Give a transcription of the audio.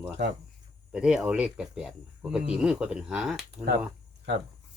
ครับ ไปที่เอาเลข88ปกติมือก็เป็นหา ครับ ครับ